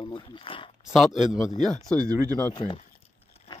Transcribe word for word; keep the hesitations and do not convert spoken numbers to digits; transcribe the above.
Northeast. South Edmonton. Yeah, so it's the regional train.